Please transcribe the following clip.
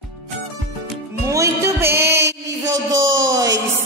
Muito bem, nível 2.